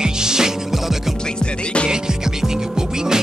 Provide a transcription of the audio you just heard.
Ain't shit with all the complaints that they get. Got me thinking what we made.